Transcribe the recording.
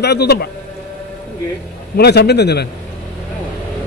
Tak tutup, Pak. Nggih. Mulai jam pinten jenengan?